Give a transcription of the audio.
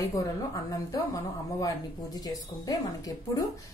కాయగూరలు అన్నంతో మనం అమ్మవారిని పూజ చేసుకుంటే మనకి ఎప్పుడు